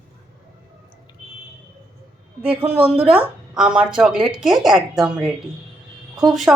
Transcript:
দেখুন বন্ধুরা, আমার চকলেট কেক একদম রেডি। খুব।